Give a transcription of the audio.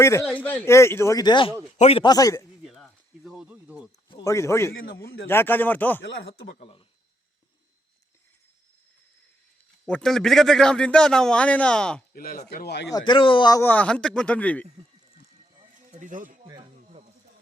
ಹೋಗಿದೆ. ಏ, ಇದು ಹೋಗಿದೆ, ಹೋಗಿದೆ, ಪಾಸ್ ಆಗಿದೆ. ಇದು ಹೌದು, ಇದು ಹೌದು. ಹೋಗಿದೆ, ಹೋಗಿದೆ. ಜಾಗ ಖಾಲಿ ಮಾಡ್ತು. ಎಲ್ಲಾರು ಹತ್ತಬೇಕಲ್ಲ ಅದು. ಒಟ್ಟಿನಲ್ಲಿ ಬಿಲಿಗದ್ದೆ ಗ್ರಾಮದಿಂದ ನಾವು ಆನೆನ ಇಲ್ಲ ಇಲ್ಲ, ತೆರವು ಆಗಿಲ್ಲ. ತೆರವು ಆಗುವ ಹಂತಕ್ಕೆ ಬಂದು ತಂದಿದ್ದೀವಿ.